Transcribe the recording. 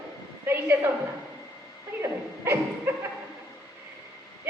का विषय संपला.